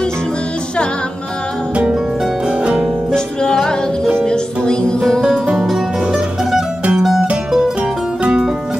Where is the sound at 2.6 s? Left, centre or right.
Centre.